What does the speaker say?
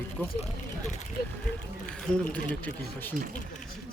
있고 황금 들녘 저기 보시면.